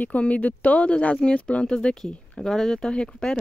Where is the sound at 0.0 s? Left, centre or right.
Left.